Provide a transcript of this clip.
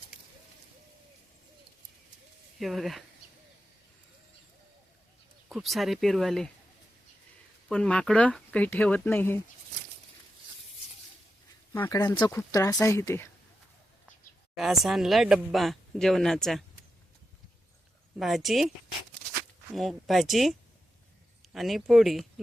हे बघा, खूप सारे पेरू आले, पण माकडं काही ठेवत नाही. माकडांचा खूप त्रास आहे ते. असा आणला डब्बा जेवणाचा, भाजी, मूग भाजी आणि पोळी.